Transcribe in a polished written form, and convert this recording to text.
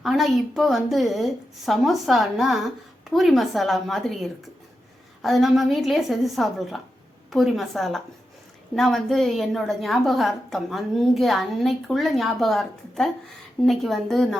ஆனால் இப்போ வந்து சமோசான்னா பூரி மசாலா மாதிரி இருக்குது. அது நம்ம வீட்டிலையே செஞ்சு சாப்பிட்லாம் பூரி மசாலா. நான் வந்து என்னோடய ஞாபகார்த்தம் அங்கே அன்னைக்குள்ள ஞாபகார்த்தத்தை இன்றைக்கி வந்து நான்.